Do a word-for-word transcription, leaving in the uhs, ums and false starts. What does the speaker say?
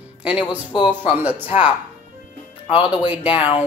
And it was full from the top all the way down.